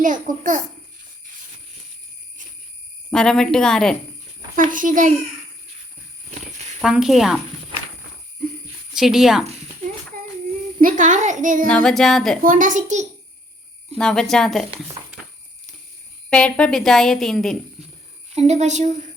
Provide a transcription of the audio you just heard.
കൊക്ക്. മരംവെട്ടുകാരൻ. പക്ഷികൾ. പങ്കിയാം. ചിടിയാം. ഇത് കാറ്. ഇത് നവജാത്. Honda city. Navjat. Paid पर बिताए 3 दिन. രണ്ട് പശു.